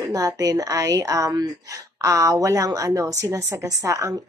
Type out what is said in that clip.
Natin ay walang ano, sinasagasaang.